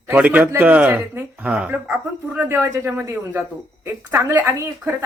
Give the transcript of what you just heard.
थोडक्यात, मतलब विचार येत नाही. आपलं आपण पूर्ण देवाच्या ह्याच्यामध्ये येऊन जातो. एक चांगले आणि खरंच.